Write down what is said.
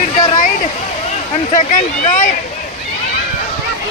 The ride and second ride.